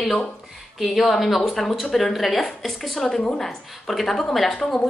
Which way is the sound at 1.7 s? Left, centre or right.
Centre.